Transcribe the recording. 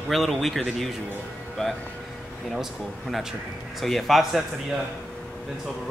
We're a little weaker than usual, but you know, it's cool. We're not tripping. So yeah, 5 sets of the bent over.